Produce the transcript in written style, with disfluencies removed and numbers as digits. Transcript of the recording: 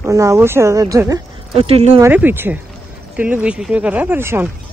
और ना वो शायद इधर है और टिल्लू हमारे पीछे, टिल्लू बीच बीच में कर रहा है परेशान।